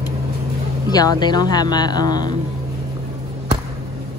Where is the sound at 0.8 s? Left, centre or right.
Centre.